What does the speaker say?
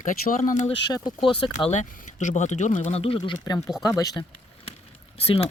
Чорна, не лише кокосик, але дуже багато дьорну, і вона дуже-дуже прям пухка, бачите? Сильно.